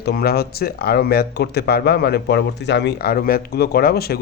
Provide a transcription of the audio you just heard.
তোমরা হচ্ছে আরও ম্যাথ করতে পারবা, মানে পরবর্তীতে আমি আরও ম্যাথগুলো করাবো সেগুলো।